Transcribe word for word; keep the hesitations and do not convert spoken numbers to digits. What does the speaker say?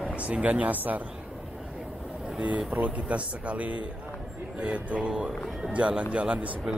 sehingga nyasar. Jadi perlu kita sekali yaitu jalan-jalan di sekeliling.